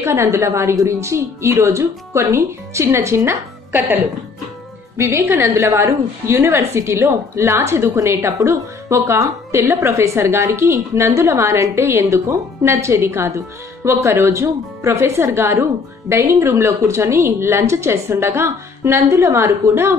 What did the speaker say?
వివేకానందుల వారి గురించి ఈరోజు కొన్ని చిన్న చిన్న కథలు. వివేకానందుల వారు యూనివర్సిటీలో లా చదువుకునేటప్పుడు ఒక తెల్ల ప్రొఫెసర్ గారికి నందుల వారంటే ఎందుకో నచ్చేది కాదు. ఒక్కరోజు ప్రొఫెసర్ గారు డైనింగ్ రూమ్ లో కూర్చొని లంచ్ చేస్తుండగా నందుల వారు కూడా